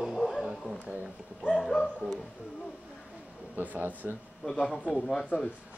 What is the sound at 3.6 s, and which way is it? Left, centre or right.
Speech, right.